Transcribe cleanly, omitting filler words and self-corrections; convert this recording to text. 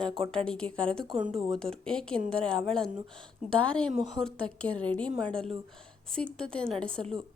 ಕೊಠಡಿಗೆ ಕರೆದುಕೊಂಡು ಹೋದರು. ಏಕೆಂದರೆ ಅವಳನ್ನು ಧಾರೆ ಮುಹೂರ್ತಕ್ಕೆ ರೆಡಿ ಮಾಡಲು ಸಿದ್ಧತೆ ನಡೆಸಲು.